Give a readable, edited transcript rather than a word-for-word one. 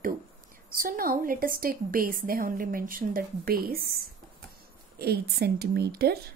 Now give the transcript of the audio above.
2. So now let us take base. They have only mentioned that base 8 centimeter.